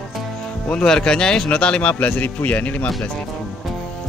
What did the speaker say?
Untuk harganya ini nota 15.000 ya, ini 15.000.